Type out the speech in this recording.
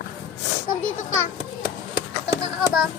Dito ka. Dito ka ba?